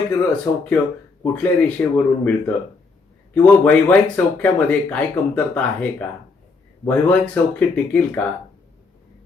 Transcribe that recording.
सौख्य कुठल्या रेषेवरून मिळतं किंवा वैवाहिक सौख्यामध्ये काय कमतरता आहे का, वैवाहिक सौख्य टिकेल का?